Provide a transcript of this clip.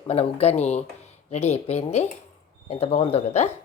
మన ఉగ్గాని రెడీ అయిపోయింది. ఎంత బాగుందో కదా.